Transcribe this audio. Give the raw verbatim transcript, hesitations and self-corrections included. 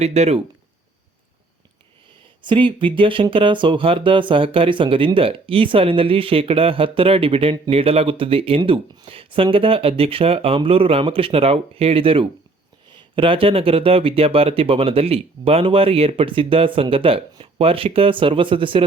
ಇದ್ದರು. ಶ್ರೀ ವಿದ್ಯಾಶಂಕರ ಸೌಹಾರ್ದ ಸಹಕಾರಿ ಸಂಘದಿಂದ ಈ ಸಾಲಿನಲ್ಲಿ ಶೇಕಡ ಹತ್ತರ ಡಿವಿಡೆಂಟ್ ನೀಡಲಾಗುತ್ತದೆ ಎಂದು ಸಂಘದ ಅಧ್ಯಕ್ಷ ಆಮ್ಲೂರು ರಾಮಕೃಷ್ಣರಾವ್ ಹೇಳಿದರು. ರಾಜಾನಗರದ ವಿದ್ಯಾಭಾರತಿ ಭವನದಲ್ಲಿ ಭಾನುವಾರ ಏರ್ಪಡಿಸಿದ್ದ ಸಂಘದ ವಾರ್ಷಿಕ ಸರ್ವಸದಸ್ಯರ.